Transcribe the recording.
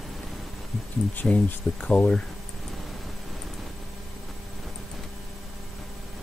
You can change the color.